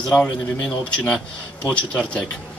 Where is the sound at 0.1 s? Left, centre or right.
Left.